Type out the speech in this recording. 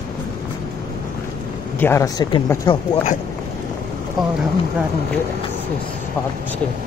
11 second बचा हुआ है और हम जाएंगे 176।